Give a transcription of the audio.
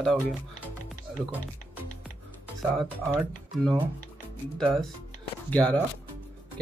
हो गया, रुको, 7 8 9 10 11।